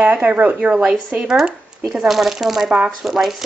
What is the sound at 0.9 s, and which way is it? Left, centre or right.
Speech, centre.